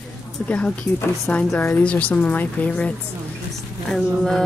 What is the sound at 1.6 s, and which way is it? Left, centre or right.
Speech, left.